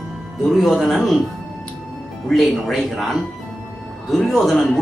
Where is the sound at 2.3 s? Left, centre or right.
Centre.